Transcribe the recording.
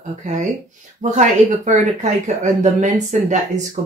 Oké. We gaan even verder kijken aan de mensen dat is.